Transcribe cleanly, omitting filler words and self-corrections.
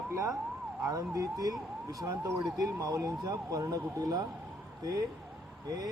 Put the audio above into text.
आपल्या आळंदीतील विश्रांतवाडीतील माऊलींच्या पर्णकुटीला ते हे.